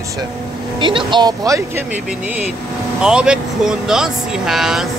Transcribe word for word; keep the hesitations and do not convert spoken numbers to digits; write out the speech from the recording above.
می‌شه. این آبهایی که می‌بینید آب کندانسی هست.